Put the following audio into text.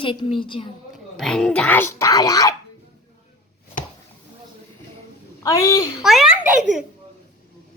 Etmeyeceğim. Ben de hastayım. Ay. Ayağım değdi.